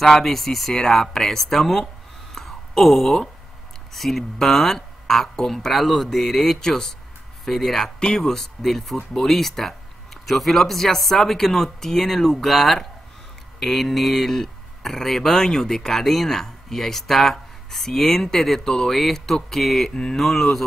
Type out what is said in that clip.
Sabe si será préstamo o si van a comprar los derechos federativos del futbolista. Chofi López ya sabe que no tiene lugar en el rebaño de Cadena. Ya está ciente de todo esto, que no los